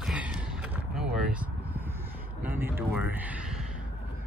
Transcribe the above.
No worries. No need to worry.